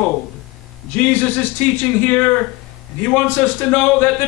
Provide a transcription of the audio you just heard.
Jesus is teaching here, and he wants us to know that the